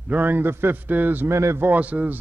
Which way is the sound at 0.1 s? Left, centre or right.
Right.